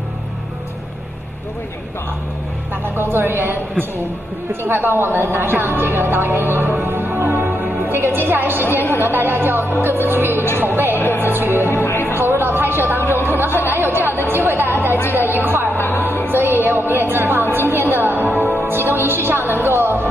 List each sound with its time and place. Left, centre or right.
3.0 s a woman's voice: right
8.6 s a woman's voice: left
9.0 s speech: right
10.6 s music: right
11.0 s music: left
11.2 s speech: right
11.7 s music: left
12.2 s a sound: right
13.2 s chatter: right
15.1 s a sound: right
15.7 s music: left
16.3 s music: right